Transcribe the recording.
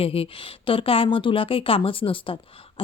आहे, तर काय मग तुला काही कामच नसतात.